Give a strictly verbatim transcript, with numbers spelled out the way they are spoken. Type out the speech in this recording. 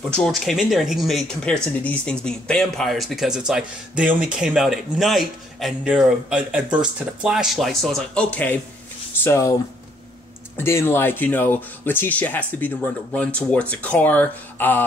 But George came in there and he made comparison to these things being vampires because it's like they only came out at night and they're uh, adverse to the flashlight. So I was like, okay, so then like, you know, Letitia has to be the one to run towards the car. Uh,